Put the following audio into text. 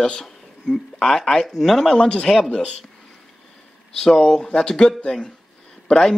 This. None of my lenses have this, so that's a good thing. But I